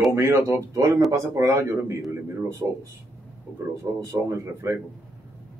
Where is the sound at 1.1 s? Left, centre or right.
Right.